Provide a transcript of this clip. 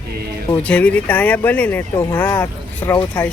તો જેવી રીતે અહીંયા બને ને તો હા સર્વ થાય.